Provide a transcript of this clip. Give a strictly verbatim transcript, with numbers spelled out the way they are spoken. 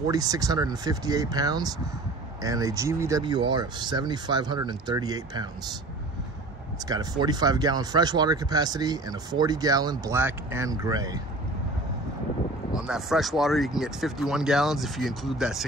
forty-six hundred fifty-eight pounds and a G V W R of seventy-five hundred thirty-eight pounds. It's got a forty-five gallon freshwater capacity and a forty gallon black and gray. On that freshwater, you can get fifty-one gallons if you include that